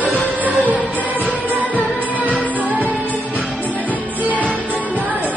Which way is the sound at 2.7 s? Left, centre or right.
Right.